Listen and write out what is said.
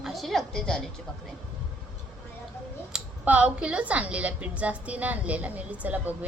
अशी लागते ज्वारीची भाकरी. पाव किलोच आणलेला पीठ, जास्ती नाही आणलेला. मी चला बघूया.